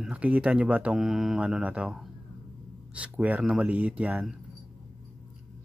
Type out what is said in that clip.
Nakikita nyo ba tong ano na to? Square na maliit yan.